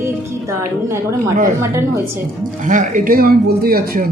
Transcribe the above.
কি দারুণ, একেবারে মাটন মাটন হয়েছে। হ্যাঁ, এটাই আমি বলতে যাচ্ছিলাম।